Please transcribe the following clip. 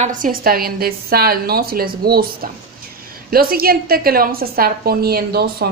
Si está bien de sal, ¿no? Si les gusta. Lo siguiente que le vamos a estar poniendo son